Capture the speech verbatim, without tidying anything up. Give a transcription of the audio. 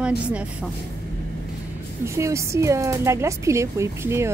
Quatre-vingt-dix-neuf. Il fait aussi euh, de la glace pilée. Vous pouvez piler. Euh,